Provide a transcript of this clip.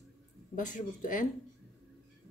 بشر برتقان.